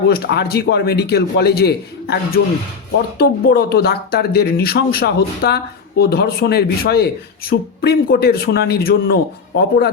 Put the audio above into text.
August RG Kar medical কলেজে একজন কর্তব্যরত ডাক্তারদের নৃশংস হত্যা ও ধর্ষণের বিষয়ে সুপ্রিম কোর্টের শুনানির জন্য অপরাধ।